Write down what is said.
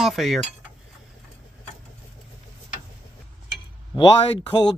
Off of here. Wide cold